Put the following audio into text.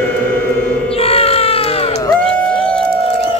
Yeah!